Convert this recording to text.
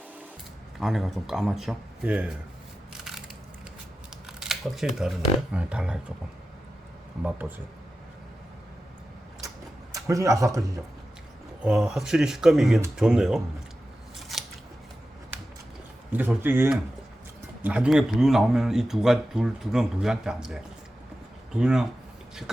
안에가 좀 까맣죠? 예. 확실히 다르네요. 네, 달라요 조금. 맛보세요. 훨씬 아삭해지죠? 와, 확실히 식감이 이게 좋네요. 이게 솔직히 나중에 부유 나오면 이 둘은 부유한테 안 돼. 부유는.